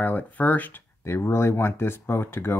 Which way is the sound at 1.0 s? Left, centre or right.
Left.